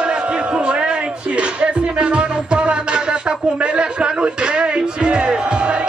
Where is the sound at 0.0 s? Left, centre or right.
Right.